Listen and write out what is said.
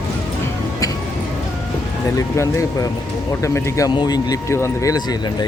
இந்த லிஃப்ட் வந்து இப்போ ஆட்டோமேட்டிக்காக மூவிங் லிஃப்ட் வந்து வேலை செய்யலைண்டா.